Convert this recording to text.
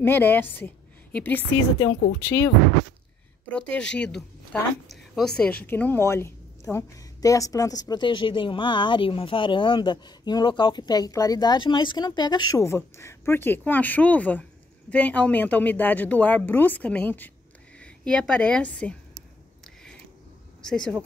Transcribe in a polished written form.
Merece e precisa ter um cultivo protegido, tá? Ou seja, que não molhe. Então, ter as plantas protegidas em uma área, em uma varanda, em um local que pegue claridade, mas que não pega chuva. Porque com a chuva, aumenta a umidade do ar bruscamente e aparece... Não sei se eu vou